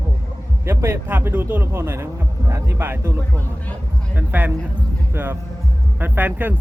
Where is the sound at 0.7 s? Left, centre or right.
Right.